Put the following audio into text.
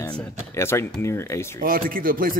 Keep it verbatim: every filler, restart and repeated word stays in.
And yeah, it's right near A Street. Oh, to keep the place.